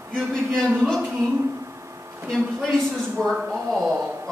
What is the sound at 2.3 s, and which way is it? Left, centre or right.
Speech, centre.